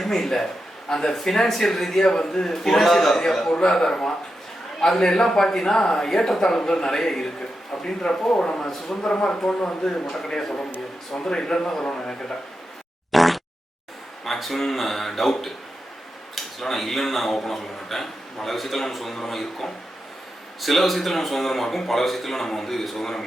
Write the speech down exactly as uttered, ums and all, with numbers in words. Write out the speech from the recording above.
இல்லை, அந்த ஃபினான்சியல் ரீதியாக வந்து financial ரீதியா, பொருளாதாரமா அதில் எல்லாம் பார்த்தீங்கன்னா ஏற்றத்தாழ்வுகள் நிறைய இருக்குது. அப்படின்றப்போ நம்ம சுதந்திரமாக இருக்கோம்னு வந்து மொட்டைக்கடையாக சொல்ல முடியாது. சுதந்திரம் இல்லைன்னு தான் சொல்லணும் எனக்கு கேட்டால். மேக்ஸிமம் டவுட்டு ஆக்சுவலாக நான் இல்லைன்னு நான் ஓப்பனாக சொல்ல மாட்டேன். பல விஷயத்தில் நம்ம சுதந்திரமாக இருக்கோம், சில விஷயத்தில் நம்ம சுதந்திரமாக இருக்கோம், பல விஷயத்தில் நம்ம வந்து சுதந்திரம்.